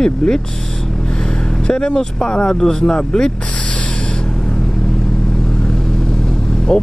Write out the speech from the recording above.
Blitz. Seremos parados na Blitz ou